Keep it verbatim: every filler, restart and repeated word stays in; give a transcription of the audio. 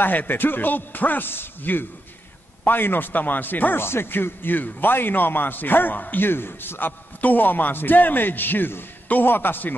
Lähetetty to oppress you, painostamaan sinua, persecute you, vainoamaan sinua, hurt you, s- tuhoamaan sinua, damage you. Tuhota sinua.